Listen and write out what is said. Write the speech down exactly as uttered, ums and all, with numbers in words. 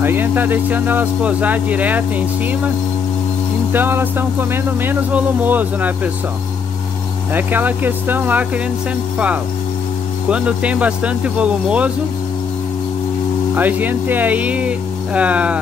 A gente tá deixando elas posar direto em cima, então elas estão comendo menos volumoso, né, pessoal? É aquela questão lá que a gente sempre fala. Quando tem bastante volumoso, a gente aí ah,